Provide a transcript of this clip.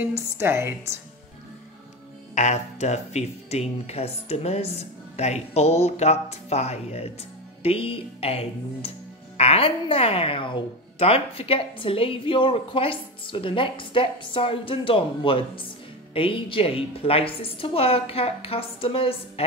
instead. After 15 customers, they all got fired. The end. And now, don't forget to leave your requests for the next episode and onwards, e.g. places to work at, customers,